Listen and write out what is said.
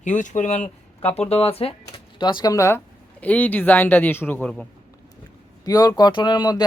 Huge পরিমাণ কাপড় দেওয়া আছে। তো আজকে আমরা এই ডিজাইনটা দিয়ে শুরু করব। পিওর কটনের মধ্যে।